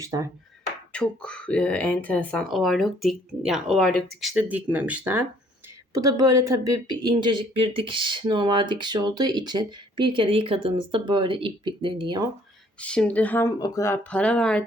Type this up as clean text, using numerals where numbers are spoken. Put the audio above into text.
Çok enteresan. Overlock dik, yani overlock dikişi de dikmemişler. Bu da böyle tabii bir incecik bir dikiş, normal dikiş olduğu için bir kere yıkadığınızda böyle iplikleniyor. Şimdi hem o kadar para verdim.